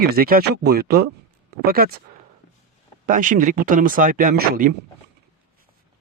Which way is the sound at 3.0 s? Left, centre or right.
Right.